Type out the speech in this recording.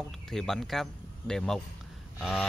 Thì bắn cáp để mộc.